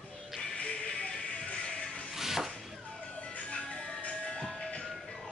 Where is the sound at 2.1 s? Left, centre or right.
Centre.